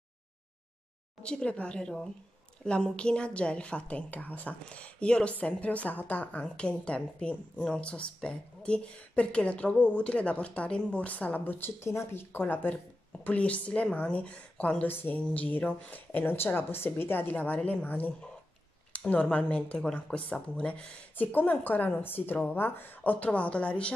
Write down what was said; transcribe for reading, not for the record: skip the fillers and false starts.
Oggi preparerò la Amuchina gel fatta in casa. Io l'ho sempre usata anche in tempi non sospetti perché la trovo utile da portare in borsa la boccettina piccola per pulirsi le mani quando si è in giro e non c'è la possibilità di lavare le mani normalmente con acqua e sapone. Siccome ancora non si trova, ho trovato la ricetta.